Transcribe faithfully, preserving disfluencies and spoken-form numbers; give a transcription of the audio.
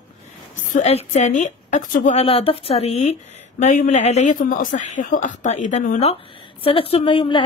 السؤال الثاني: أكتب على دفتري ما يملى علي ثم أصحح أخطاء. إذن هنا سنكتب ما يملى.